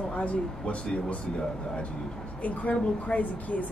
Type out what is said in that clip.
On IG. What's the IG user? Incredible Crazy Kids.